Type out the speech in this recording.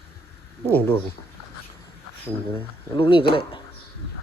นี่ลูกนี่ก็ได้ลูกนี่ก็ได้